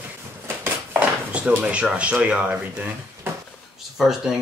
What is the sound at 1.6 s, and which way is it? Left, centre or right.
Speech, centre.